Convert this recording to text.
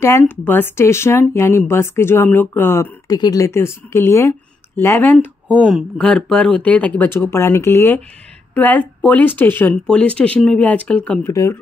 10th bus station, यानी बस के जो हम लोग टिकट लेते हैं उसके लिए। 11th home, घर पर होते हैं ताकि बच्चों को पढ़ाने के लिए। 12th police station, police station में भी आजकल कंप्यूटर।